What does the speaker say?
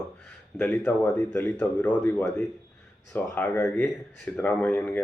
ದಲಿತವಾದಿ, ದಲಿತ ವಿರೋಧಿವಾದಿ. So ಹಾಗಾಗಿ ಸಿದ್ದರಾಮಯ್ಯನಿಗೆ.